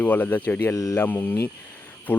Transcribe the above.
പോലെ ചെടിയെല്ലാം മുങ്ങി. ഫുൾ.